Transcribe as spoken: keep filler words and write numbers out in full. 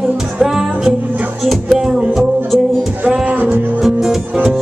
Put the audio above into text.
Brown, can you get down, old James Brown?